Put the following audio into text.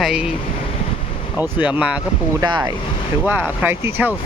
คร เอาเสื่อมาก็ปูได้ หรือว่าใครที่เช่า